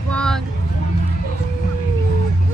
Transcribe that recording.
Vlog.